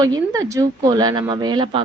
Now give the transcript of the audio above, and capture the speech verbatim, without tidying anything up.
இந்த ஜூக்கோவில் நம்ம வேலை பார்க்க.